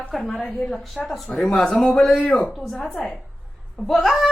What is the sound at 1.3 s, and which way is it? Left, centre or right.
A woman's voice, centre.